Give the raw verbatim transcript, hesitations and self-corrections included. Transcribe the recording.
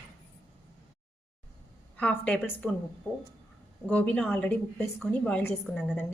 Half table spoon ఉప్పు. గోబీలో already ఉప్పు వేసుకొని బాయిల్ చేసుకున్నాం కదండి.